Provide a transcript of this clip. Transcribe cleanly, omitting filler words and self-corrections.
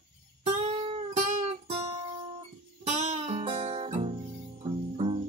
(no speech)